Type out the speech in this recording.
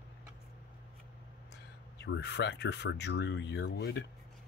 It's a refractor for Dru Yearwood.